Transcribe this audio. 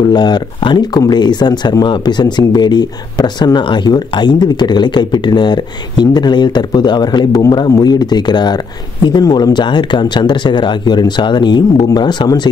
உள்ளார். அனில் கும்ப்ளே, இஷாந்த் சர்மா, பிஷன் சிங் பேடி, பிரசன்னா ஆகியோர் 5 விக்கெட்டுகளை கைப்பற்றினர். இந்த நிலையில் தற்போது அவர்களை பும்ரா முறியடித்திருக்கிறார். இதன் மூலம் ஜாகிர் கான், சந்திரசேகர் ஆகியோரின் சாதனையும் பும்ரா சமன்.